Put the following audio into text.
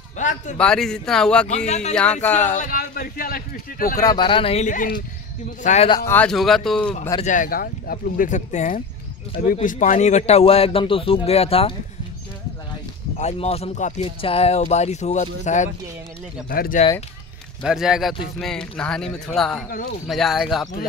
बारिश इतना हुआ कि यहाँ का पोखरा भरा नहीं, लेकिन शायद आज होगा तो भर जाएगा। आप लोग देख सकते हैं अभी कुछ पानी इकट्ठा हुआ है, एकदम तो सूख गया था। आज मौसम काफ़ी अच्छा है और बारिश होगा तो शायद भर जाएगा तो इसमें नहाने में थोड़ा मज़ा आएगा। आप तो।